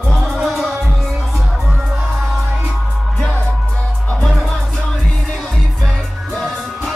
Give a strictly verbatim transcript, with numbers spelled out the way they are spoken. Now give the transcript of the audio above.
Yeah. I wonder why some of these niggas be fake. Yeah.